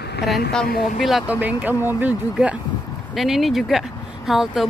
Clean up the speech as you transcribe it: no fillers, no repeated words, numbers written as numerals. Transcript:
Rental mobil atau bengkel mobil juga. Dan ini juga halte.